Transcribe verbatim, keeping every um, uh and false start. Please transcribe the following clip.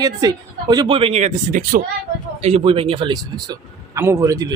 গেছে, ওই যে বই ভেঙে গেছে, দেখছো? এই যে বই ভেঙে ফেলেছে, দেখছো? আমু ভরে দিল।